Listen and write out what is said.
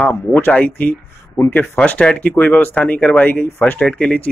मोच आई थी, उनके फर्स्ट एड की कोई व्यवस्था नहीं करवाई गई। फर्स्ट एड के लिए।